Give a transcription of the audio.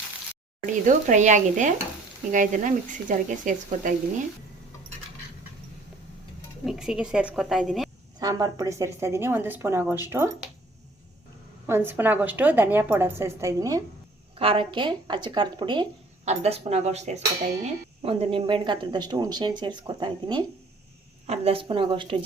ನೋಡಿ, ಇದು ಫ್ರೈ ಆಗಿದೆ. ಈಗ ಇದನ್ನು ಮಿಕ್ಸಿ ಜಾರಿಗೆ ಸೇರಿಸ್ಕೊತಾ ಇದ್ದೀನಿ. ಮಿಕ್ಸಿಗೆ ಸೇರಿಸ್ಕೊತಾ ಇದ್ದೀನಿ. ಸಾಂಬಾರು ಪುಡಿ ಸೇರಿಸ್ತಾ ಇದ್ದೀನಿ 1 ಸ್ಪೂನ್ ಆಗೋಷ್ಟು. 1 ಸ್ಪೂನ್ ಆಗೋಷ್ಟು ಧನಿಯಾ ಪೌಡರ್ ಸೇರಿಸ್ತಾ ಇದ್ದೀನಿ. ಖಾರಕ್ಕೆ ಅಚ್ಚ ಖಾರದ ಪುಡಿ ಅರ್ಧ ಸ್ಪೂನ್ ಆಗೋಷ್ಟು ಸೇರಿಸ್ಕೊತಾ ಇದ್ದೀನಿ. ಒಂದು ನಿಂಬೆಹಣ್ಣು ಗಾತ್ರದಷ್ಟು ಹುಣಸೆಹಣ್ಣು ಸೇರಿಸ್ಕೊತಾ ಇದ್ದೀನಿ. ಅರ್ಧ ಸ್ಪೂನ್ ಆಗೋಷ್ಟು.